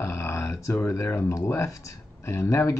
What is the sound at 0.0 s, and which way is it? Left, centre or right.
Speech, left.